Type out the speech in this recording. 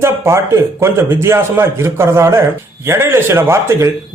இந்த பாட்டு கொஞ்சம் வித்தியாசமா இருக்கிறதால இடையில சில வார்த்தைகள்